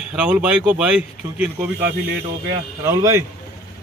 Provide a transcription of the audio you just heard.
राहुल भाई को भाई, क्योंकि इनको भी काफ़ी लेट हो गया। राहुल भाई।